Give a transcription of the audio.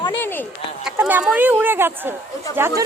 মনে নেই, একটা মেমোরি উড়ে গেছে, যার জন্য।